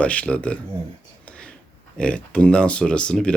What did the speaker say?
Başladı. Evet. Evet, bundan sonrasını biraz.